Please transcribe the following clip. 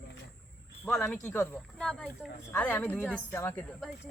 বল আমি কি করব? না ভাই, তোর কিছু আরে আমি ধুয়ে দিচ্ছি, আমাকে দে। ভাই।